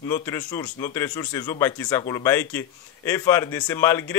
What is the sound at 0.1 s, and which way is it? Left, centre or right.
Speech, centre.